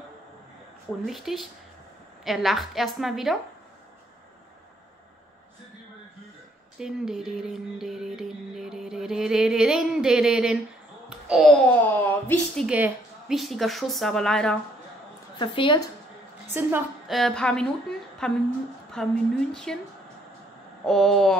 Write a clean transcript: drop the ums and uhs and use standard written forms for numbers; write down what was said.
Unwichtig. Er lacht erstmal wieder. Oh, wichtiger Schuss, aber leider verfehlt. Sind noch ein paar Minuten, paar Minütchen. Oh.